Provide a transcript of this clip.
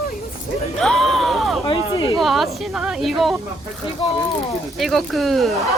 알지? 이거 아시나? 이거 그.